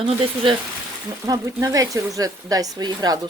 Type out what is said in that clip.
Воно десь уже, мабуть, на вечір уже дасть свої градуси.